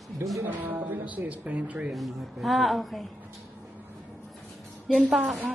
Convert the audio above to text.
Doon din ako sa kabila. See, it's paying three and I pay Ah, okay. Yan pa.